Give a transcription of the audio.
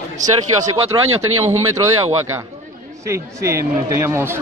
Sergio, hace 4 años teníamos un metro de agua acá. Sí, teníamos.